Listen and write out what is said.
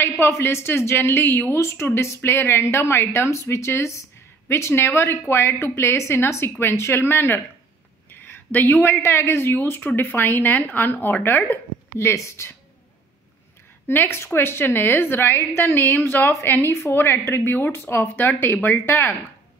Type of list is generally used to display random items which never required to place in a sequential manner. The UL tag is used to define an unordered list. Next question is, write the names of any four attributes of the table tag.